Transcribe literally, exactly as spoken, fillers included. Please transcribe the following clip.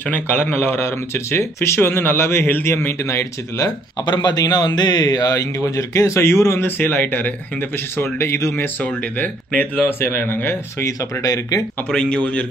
Colour நல்லா வர ஆரம்பிச்சிருச்சு. ஃபிஷ் வந்து நல்லாவே ஹெல்த்தியாக மெயின்டைன் ஆயிடுச்சு இதில். அப்புறம் பார்த்தீங்கன்னா வந்து இங்கே கொஞ்சம் இருக்குது. ஸோ இவர் வந்து சேல் ஆயிட்டாரு. இந்த ஃபிஷ் சோல்டு, இதுவுமே சோல்டு. இது நேற்று தான் சேல் ஆனாங்க. ஸோ இது செப்பரேட்டாக இருக்குது. அப்புறம் இங்கே கொஞ்சம்.